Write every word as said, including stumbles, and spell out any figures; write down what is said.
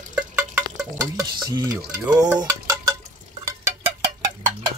Oishi oyo.